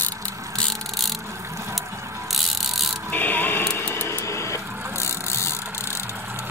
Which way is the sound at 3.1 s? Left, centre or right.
Left.